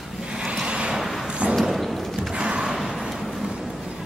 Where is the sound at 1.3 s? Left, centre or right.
Right.